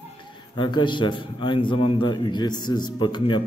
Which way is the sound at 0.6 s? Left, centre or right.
Left.